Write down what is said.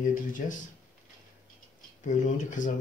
Yedireceğiz. Böyle olunca kızarma.